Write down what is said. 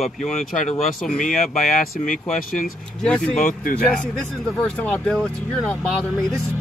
Up. You want to try to rustle me up by asking me questions? Jesse, we can both do that. Jesse, this isn't the first time I've dealt with you. You're not bothering me. This is